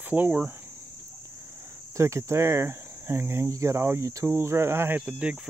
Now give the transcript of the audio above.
Floor. Took it there, and then you got all your tools right. I had to dig for